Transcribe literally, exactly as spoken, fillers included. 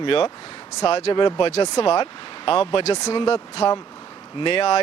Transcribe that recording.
Sadece böyle bacası var ama bacasının da tam neye ait